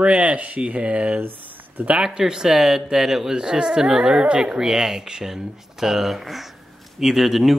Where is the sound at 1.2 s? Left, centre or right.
Right.